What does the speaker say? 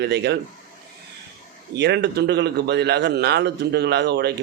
விதைகள் 2 துண்டுகளுக்கு பதிலாக 4 துண்டுகளாக உடைக்க.